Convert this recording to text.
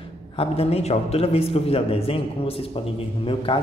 Rapidamente, ó, toda vez que eu fizer o desenho, como vocês podem ver no meu caso,